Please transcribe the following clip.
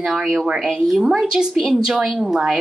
Scenario wherein you might just be enjoying life.